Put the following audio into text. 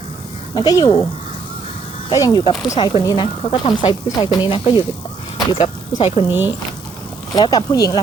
มันก็อยู่ ก็ยังอยู่กับผู้ชายคนนี้นะเขาก็ทำใส่ผู้ชายคนนี้นะก็อยู่กับผู้ชายคนนี้ แล้วกับผู้หญิงล่ะ